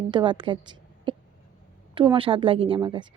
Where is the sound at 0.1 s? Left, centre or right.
Centre.